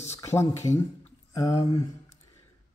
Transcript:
It's clunking.